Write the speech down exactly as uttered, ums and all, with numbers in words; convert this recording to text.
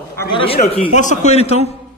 Agora Primeiro aqui. Posta com ele então.